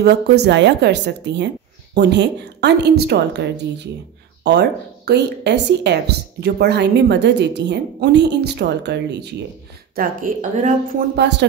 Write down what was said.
वक्त को ज़ाया कर सकती हैं, उन्हें अनइंस्टॉल कर दीजिए और कई ऐसी ऐप्स जो पढ़ाई में मदद देती हैं उन्हें इंस्टॉल कर लीजिए, ताकि अगर आप फ़ोन पास।